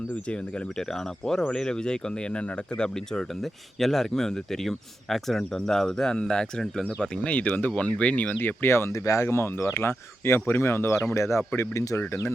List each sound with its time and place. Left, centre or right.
0.8 s speech: centre
6.8 s speech: left
8.4 s speech: left